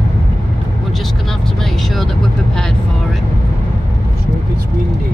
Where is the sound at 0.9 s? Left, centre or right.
Centre.